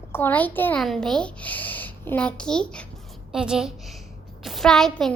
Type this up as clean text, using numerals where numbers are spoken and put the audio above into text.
কড়াইতে রানবে নাকি এই যে ফ্রাই প্যানে।